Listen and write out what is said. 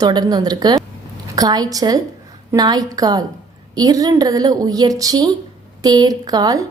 தொடர்ந்து வந்திருக்கு. காய்ச்சல், நாய்க்கால். இர்ன்றதுல உயர்ச்சி, தேர்கால்.